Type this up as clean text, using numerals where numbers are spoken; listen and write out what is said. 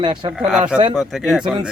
এক সপ্তাহ হলো আসছেন, পর থেকে এখন। ইনসুলিন।